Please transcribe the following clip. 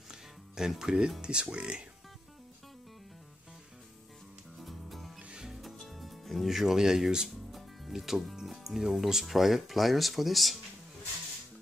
And put it this way. And usually I use little nose pliers for this.